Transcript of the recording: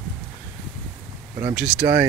But I'm just dying.